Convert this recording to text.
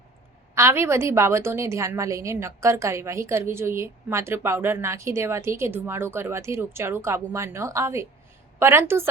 આવી બધી બાબતોને ધ્યાનમાં લઈને નક્કર કાર્યવાહી કરવી જોઈએ. માત્ર પાવડર નાખી દેવાથી કે ધુમાડો કરવાથી રોગચાળો કાબૂમાં ન આવે, પરંતુ